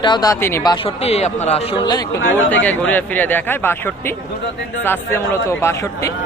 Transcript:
এটাও দাঁতিনি, 62 আপনারা শুনলেন, একটু দূর থেকে ঘুরিয়ে ফিরে দেখায়। 62 চাচ্ছে মূলত 62।